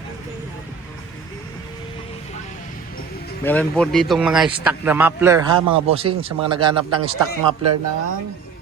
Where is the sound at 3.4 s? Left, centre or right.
Centre.